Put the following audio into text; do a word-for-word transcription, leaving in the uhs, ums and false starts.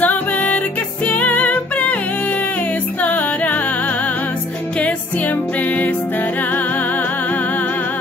Saber que siempre estarás, que siempre estarás.